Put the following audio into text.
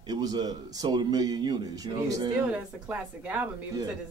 It was sold a million units. You know what I'm saying? Still, that's a classic album, even to this